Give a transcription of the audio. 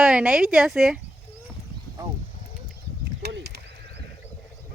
આવી જશે.